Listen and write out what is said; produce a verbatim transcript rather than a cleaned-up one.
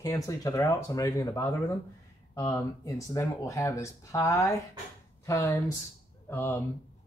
Cancel each other out, so I'm not even gonna bother with them. Um, and so then what we'll have is pi times um,